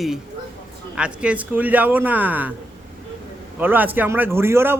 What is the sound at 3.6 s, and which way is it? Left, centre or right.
Speech, centre.